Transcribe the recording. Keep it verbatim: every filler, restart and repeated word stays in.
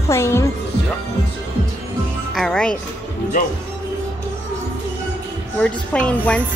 Playing. Yep. All right. Here we go. We're just playing one.